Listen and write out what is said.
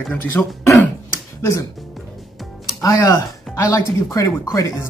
Dempsey. So, listen, I like to give credit where credit is